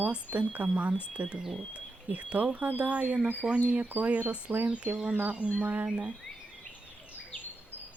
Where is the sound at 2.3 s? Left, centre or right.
Right.